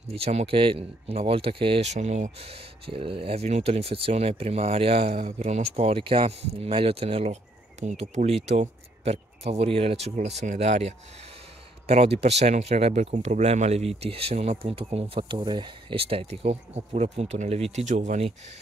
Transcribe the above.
Diciamo che una volta che è avvenuta l'infezione primaria peronosporica, è meglio tenerlo appunto pulito per favorire la circolazione d'aria. Però di per sé non creerebbe alcun problema alle viti, se non appunto come un fattore estetico, oppure appunto nelle viti giovani.